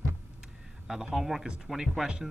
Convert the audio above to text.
The homework is 20 questions.